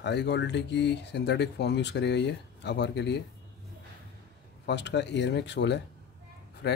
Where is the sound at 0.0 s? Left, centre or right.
Left.